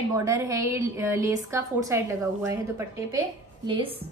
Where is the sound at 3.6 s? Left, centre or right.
Centre.